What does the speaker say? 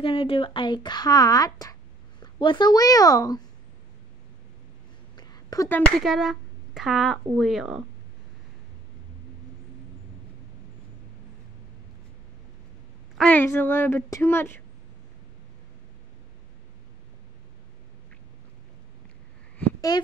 Going to do a cart with a wheel. Put them together, cart wheel. Okay, it's a little bit too much. If